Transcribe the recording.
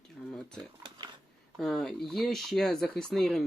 Це. Є ще захисний ремінь.